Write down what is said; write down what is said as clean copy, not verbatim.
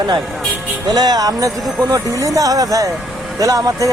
নাই। তাহলে আপনি যদি কোনো ডিলই না হয়ে থাকে তাহলে আমার থেকে।